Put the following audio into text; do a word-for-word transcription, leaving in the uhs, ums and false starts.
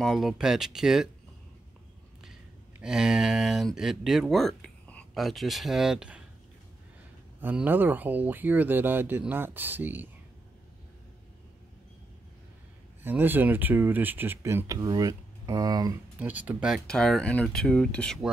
Little patch kit, and it did work. I just had another hole here that I did not see. And this inner tube has just been through it. Um, it's the back tire inner tube. This is where